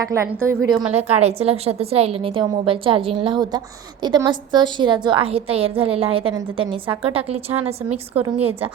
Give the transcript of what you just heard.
टाकला आणि तो व्हिडिओ मला काढायचं लक्षातच राहिलं नाही, तेव्हा मोबाईल चार्जिंगला होता. तिथं मस्त शिरा जो आहे तयार झालेला आहे. त्यानंतर त्यांनी साखर टाकली, छान असं मिक्स करून घ्यायचा.